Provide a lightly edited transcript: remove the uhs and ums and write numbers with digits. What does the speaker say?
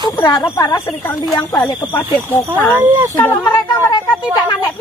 Berharap para Srikandi yang balik ke Padepokan. Kalau mereka tidak naik.